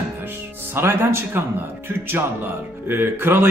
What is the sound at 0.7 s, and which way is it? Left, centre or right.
A man's voice, right.